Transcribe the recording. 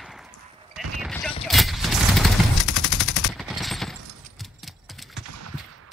Enemy at the junkyard.